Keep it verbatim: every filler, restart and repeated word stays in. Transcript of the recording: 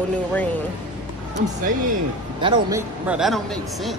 New ring. I'm saying that don't make, bro. That don't make sense.